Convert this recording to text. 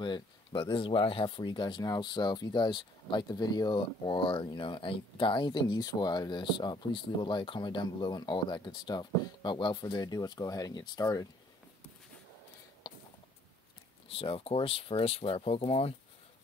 But this is what I have for you guys now. So if you guys like the video or, you know, got anything useful out of this, please leave a like, comment down below, and all that good stuff. But without further ado, let's go ahead and get started. So of course, first with our Pokemon.